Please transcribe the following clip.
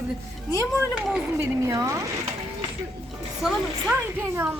Niye moralimi bozdun benim ya? Sana sen İpek'ini alma.